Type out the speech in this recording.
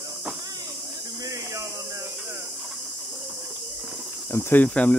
Em Tame family.